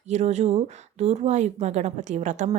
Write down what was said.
ఈరోజు దూర్వాయుగ్మ గణపతి వ్రతం.